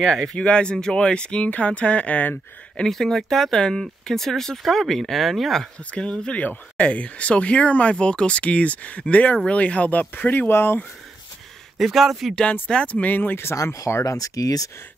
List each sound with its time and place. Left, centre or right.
0.0 s speech: centre; by 2.3 s left
2.9 s speech: centre
5.9 s speech: centre
6.4 s speech: left
10.5 s speech: left
11.8 s speech: centre
12.6 s speech: left
13.6 s speech: left